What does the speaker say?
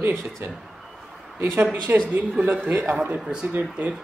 এসেছেন। এইসব বিশেষ দিনগুলোতে আমাদের প্রেসিডেন্টদের।